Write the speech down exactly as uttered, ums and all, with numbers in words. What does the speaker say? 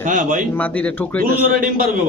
হ্যাঁ ভাই। মাদিরে ঠুকরাইতেছে। দুটো জোড়া ডিম পারবে।